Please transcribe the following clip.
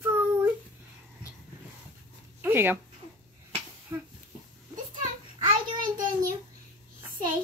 Food. Here you go. This time I do and then you say.